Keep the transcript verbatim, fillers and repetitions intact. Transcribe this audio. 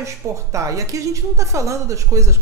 Exportar. E aqui a gente não está falando das coisas.